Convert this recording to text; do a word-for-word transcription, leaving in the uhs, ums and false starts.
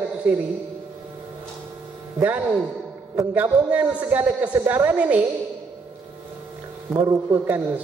Itu sendiri. Dan penggabungan segala kesedaran ini merupakan.